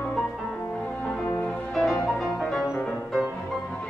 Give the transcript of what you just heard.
(no speech)